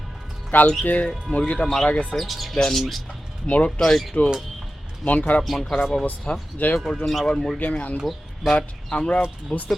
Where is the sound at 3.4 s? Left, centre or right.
Left.